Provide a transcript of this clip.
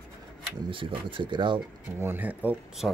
Let me see if I can take it out with one hand. Oh, sorry.